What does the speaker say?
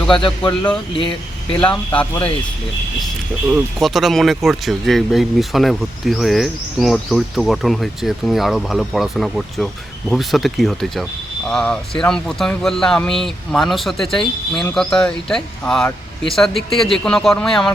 যোগাযোগ করলো, নিয়ে পেলাম, তারপরে এসেছি। কতটা মনে করছো যে এই মিশনে ভর্তি হয়ে তোমার চরিত্র গঠন হয়েছে, তুমি আরও ভালো পড়াশোনা করছো, ভবিষ্যতে কি হতে চাও? সেরম প্রথমেই বললাম আমি মানুষ হতে চাই, মেন কথা এটাই। আর পেশার দিক থেকে যে কোনো কর্মই আমার।